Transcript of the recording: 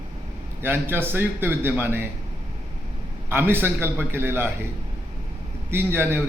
यांच्या संयुक्त विद्यमाने आम्ही संकल्प केलेला आहे. 3 जानेवारी.